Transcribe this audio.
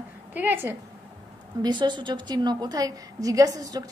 ঠিক আছে, বিস্ময়সূচক চিহ্ন, কোথায় জিজ্ঞাসাসূচক।